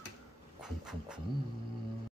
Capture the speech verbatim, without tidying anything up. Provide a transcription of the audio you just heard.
쿵쿵쿵.